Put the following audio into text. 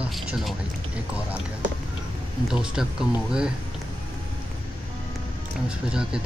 चलो भाई एक और आ गया, 2 स्टेप कम हो गए। अब इस पे जाके।